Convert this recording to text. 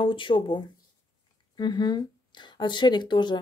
Учебу. Угу. Отшельник тоже.